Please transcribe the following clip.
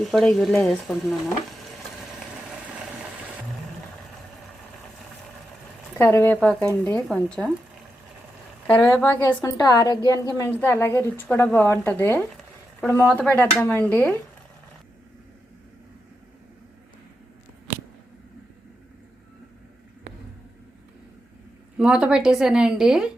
కూడా ఇగురులో వేసుకుంటున్నాను. కరివేపాకు అండి, కొంచెం కరివేపాకు వేసుకుంటే ఆరోగ్యానికి మంచిది, అలాగే రుచి కూడా బాగుంటుంది. ఇప్పుడు మూత పెట్టేద్దామండి. మూత పెట్టేసానండి.